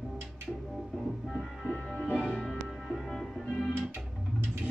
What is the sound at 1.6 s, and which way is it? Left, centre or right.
Music, centre.